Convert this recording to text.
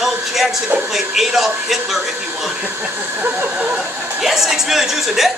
L. Jackson could play Adolf Hitler if he wanted. Yeah, 6 million Jews are dead.